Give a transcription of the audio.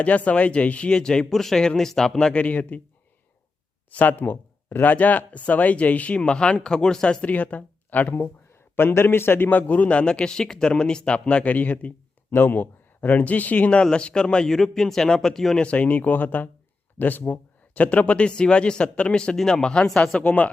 રાજા સવાઈ જયસિંહે જયપુર શહેરની સ્થાપના કરી હતી. સાતમો, રાજા સવાઈ જયસિંહ મહાન ખગોળશાસ્ત્રી હતા. આઠમો, 15મી સદીમાં ગુરુ નાનકે શીખ ધર્મની સ્થાપના કરી હતી. નવમો, રણજીતસિંહના લશ્કરમાં યુરોપિયન સેનાપતિઓ અને સૈનિકો હતા. દસમો, છત્રપતિ શિવાજી 17મી સદીના મહાન શાસકોમાં.